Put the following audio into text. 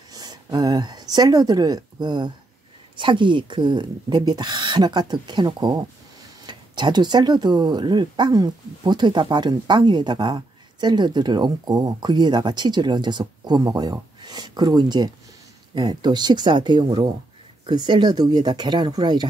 샐러드를 사기 그 냄비에다 하나 가득 해놓고 자주 샐러드를 빵 버터에다 바른 빵 위에다가 샐러드를 얹고 그 위에다가 치즈를 얹어서 구워 먹어요. 그리고 이제 또 식사 대용으로 그 샐러드 위에다 계란 후라이를.